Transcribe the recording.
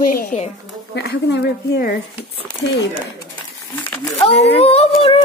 Here. How can I rip here? It's tape. Oh.